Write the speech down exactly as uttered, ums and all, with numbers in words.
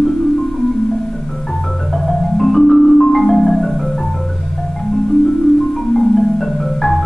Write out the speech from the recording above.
(no speech)